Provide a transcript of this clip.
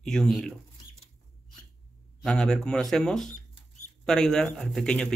y un hilo. Van a ver cómo lo hacemos para ayudar al pequeño.